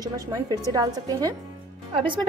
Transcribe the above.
चम्मच मोयन फिर से डाल सकते हैं। अब इसमें।